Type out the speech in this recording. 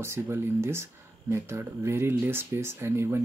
Possible in this method, very less space and even.